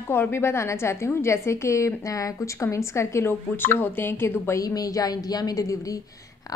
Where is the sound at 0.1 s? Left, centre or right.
Left.